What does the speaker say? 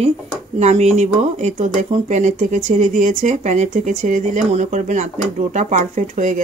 নামিয়ে নিব। এই তো দেখুন প্যানের থেকে ছেড়ে দিয়েছে। প্যানের থেকে ছেড়ে দিলে মনে করবেন আপনার ডোটা পারফেক্ট হয়ে গেছে।